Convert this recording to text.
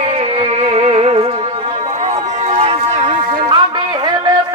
আমি হেলে।